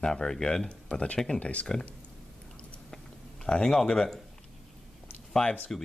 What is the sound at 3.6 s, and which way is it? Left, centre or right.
Speech, centre.